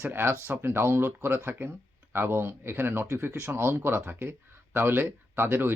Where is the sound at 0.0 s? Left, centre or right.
Right.